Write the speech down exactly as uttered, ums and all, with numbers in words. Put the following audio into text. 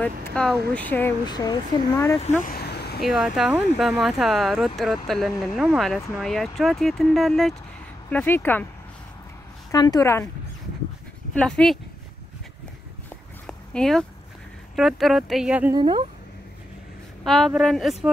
ወጣ ውሻዬ ውሻዬ ስል ማለት ነው። ይዋት አሁን በማታ ሮጥ ሮጥ ልንል ነው ማለት ነው። አያችኋት የት እንዳለች? ፍላፊ come come to run ፍላፊ። ይኸው ሮጥ ሮጥ እያልን ነው አብረን ስፖርት።